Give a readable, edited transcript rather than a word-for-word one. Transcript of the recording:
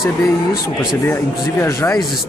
Perceber isso, perceber inclusive a já existência.